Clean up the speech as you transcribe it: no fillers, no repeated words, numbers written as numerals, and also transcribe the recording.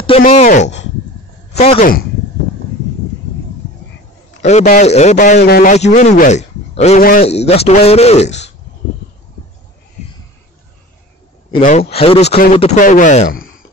Them off. Fuck them. Everybody ain't gonna like you anyway. Everyone, that's the way it is. You know, haters come with the program.